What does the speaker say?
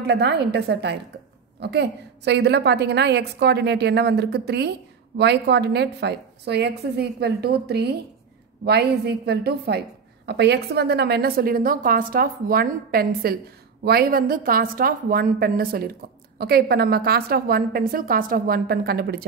தான் இன்டர்செக்ட் ஆயிருக்கு. Okay, so இதில் பார்த்தீங்கன்னா எக்ஸ் கோஆர்டினேட் என்ன வந்திருக்கு? 3, y coordinate 5. So x is equal to 3, y is equal to 5. அப்போ எக்ஸ் வந்து நம்ம என்ன சொல்லியிருந்தோம்? Cost of one pencil. Y வந்து cost of one பென்னு சொல்லியிருக்கோம். ஓகே, இப்போ நம்ம cost of one pencil, cost of one pen கண்டுபிடிச்சாச்சு.